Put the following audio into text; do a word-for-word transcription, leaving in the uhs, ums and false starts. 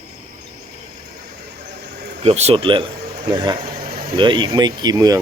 เกือบสุดเลยนะฮะ เหลืออีกไม่กี่เมือง